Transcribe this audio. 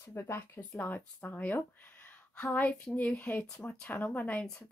To Rebecca's Lifestyle. Hi, if you're new here to my channel, my name's